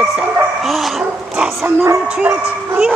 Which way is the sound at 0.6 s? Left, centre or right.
Centre.